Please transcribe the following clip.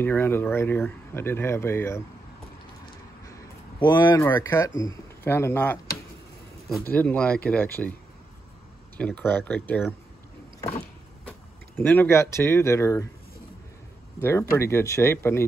Around to the right here, I did have a one where I cut and found a knot I didn't like. It actually is gonna crack right there. And then I've got two that are, they're in pretty good shape. I need